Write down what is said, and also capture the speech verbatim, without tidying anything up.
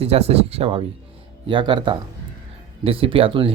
जास्त शिक्षा व्हावी याकरता D C P Atul.